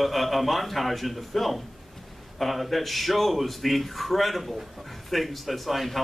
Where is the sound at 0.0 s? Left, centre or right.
Centre.